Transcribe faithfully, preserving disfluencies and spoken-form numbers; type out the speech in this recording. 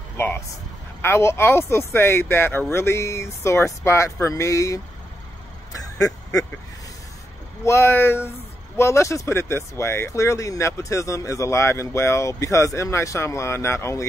Lost. I will also say that a really sore spot for me was, well, let's just put it this way. Clearly, nepotism is alive and well because M. Night Shyamalan not only